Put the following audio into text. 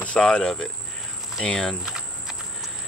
Side of it. And